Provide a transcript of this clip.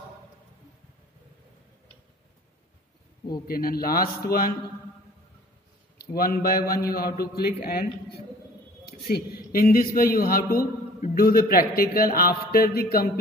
Okay, now last one, one by one you have to click and see. In this way you have to do the practical. After the